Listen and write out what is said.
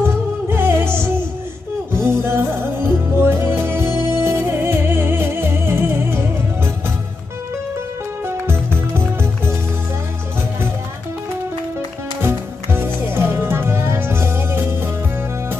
的心有人陪。谢谢大家，谢谢大哥，谢谢美女。